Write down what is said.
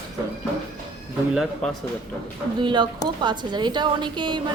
2,05,000 টাকা। 2,05,000। এটা অনেকেই।